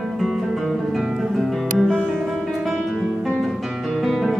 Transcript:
(no speech)